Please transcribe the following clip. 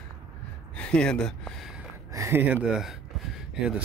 He had the